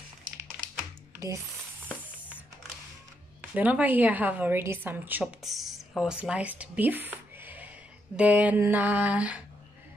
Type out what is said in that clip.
This. Then over here I have already some chopped or sliced beef. Then